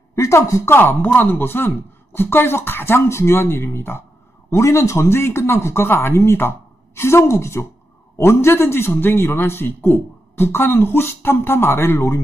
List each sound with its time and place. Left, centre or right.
0.1 s speech: left
0.7 s speech: left
4.5 s a man's voice: left